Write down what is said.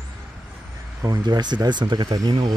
Como em diversas cidades de Santa Catarina, ou